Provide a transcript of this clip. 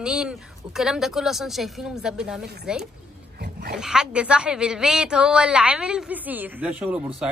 منين والكلام ده كله، عشان شايفينه مزبد عامل إزاي. الحاج صاحب البيت هو اللي عامل الفسيخ. ده شغل بورسعيد.